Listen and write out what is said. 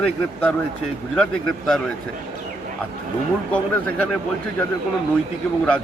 গ্রেপ্তার হয়েছে, গুজরাটে গ্রেপ্তার হয়েছে। আর তৃণমূল কংগ্রেস এখানে বলছে যাদের কোনো নৈতিক এবং